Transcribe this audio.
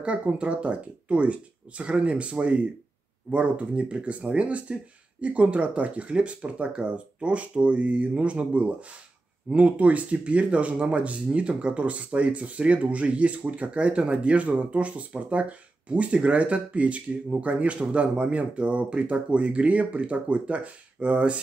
Контратаки. То есть сохраняем свои ворота в неприкосновенности и контратаки. Хлеб Спартака. То, что и нужно было. Ну, то есть теперь даже на матч с «Зенитом», который состоится в среду, уже есть хоть какая-то надежда на то, что «Спартак» пусть играет от печки. Ну, конечно, в данный момент при такой игре, при такой